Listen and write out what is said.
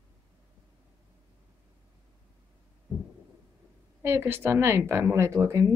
Ei oikeastaan näin päin, mulla ei tule oikein.